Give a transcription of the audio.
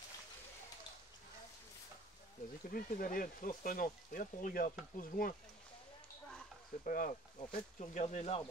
Vas-y, continue de pédaler en se freinant. Regarde ton regard, tu le poses loin. C'est pas grave. En fait, tu regardais l'arbre.